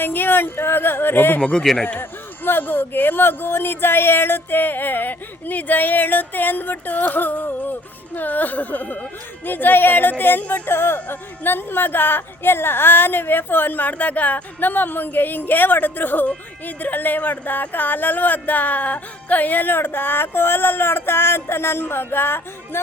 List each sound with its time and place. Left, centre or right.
0.0 s speech: left
1.7 s a man's voice: centre
2.0 s speech: left